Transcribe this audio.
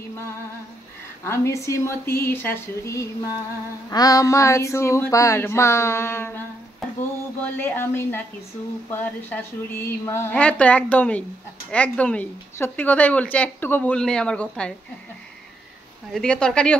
মা, আমি শ্রীমতী শাশুড়ি মা, আমার সুপার মা। বউ বলে আমি নাকি সুপার শাশুড়ি মা। হ্যাঁ তো একদমই একদমই সত্যি কথাই বলছি, একটুকু ভুল নেই আমার কথায়। এদিকে তরকারিও।